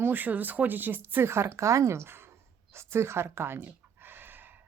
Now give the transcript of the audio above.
Тому що, виходячи з цих арканів,